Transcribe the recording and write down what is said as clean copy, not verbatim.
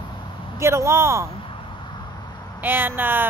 get along. And